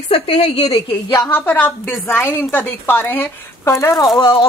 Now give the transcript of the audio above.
सकते हैं। ये देखिए यहाँ पर आप डिजाइन इनका देख पा रहे हैं, कलर।